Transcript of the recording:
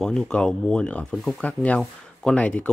Có nhu cầu mua những ở phân khúc khác nhau. Con này thì.